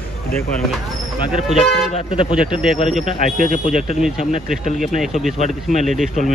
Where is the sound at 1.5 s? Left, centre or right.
Centre.